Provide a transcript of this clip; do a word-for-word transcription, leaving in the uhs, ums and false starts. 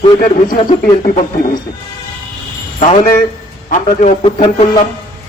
কুয়েটের VC হচ্ছে BNP পন্থী VC. তাহলে আমরা যে অভ্যুত্থান করলাম।